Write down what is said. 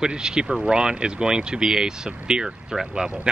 Quidditch keeper Ron is going to be a severe threat level. Now,